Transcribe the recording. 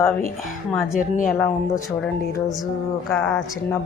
అవి మా జర్నీ ఎలా ఉందో చూడండి. ఈరోజు ఒక చిన్న.